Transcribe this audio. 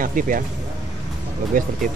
Aktif ya. Logonya seperti itu.